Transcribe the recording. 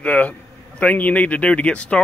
The thing you need to do to get started.